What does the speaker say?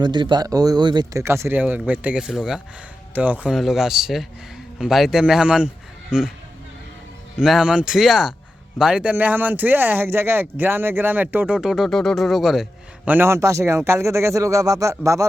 নদীর পার ওই ওই বাড়িতে কাছের এক বাড়িতে গেছে লোকা, তো এখন লোক আসছে বাড়িতে মেহমান মেহমান থুইয়া, বাড়িতে মেহমান থুইয়া এক জায়গায় গ্রামে গ্রামে টোটো টোটো টোটো টোটো করে, মানে এখন পাশে গ্রাম। কালকে তো গেছে লোকা বাবার।